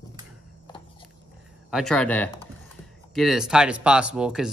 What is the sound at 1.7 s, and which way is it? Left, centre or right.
Speech, centre.